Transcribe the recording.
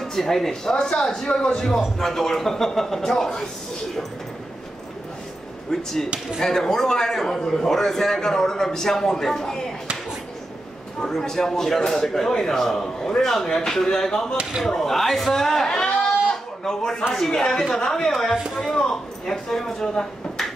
うち入れんし。よっしゃ、15行こう、15。なんで俺も。今日。うち、でも俺も入れんわ。俺の背中の俺の毘沙門天が。俺の毘沙門天。すごいな。俺らの焼き鳥代頑張ってよ。ナイス。上り刺身だけじゃダメよ、焼き鳥も。焼き鳥もちょうだい。